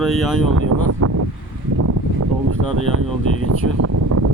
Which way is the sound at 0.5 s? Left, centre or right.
Right.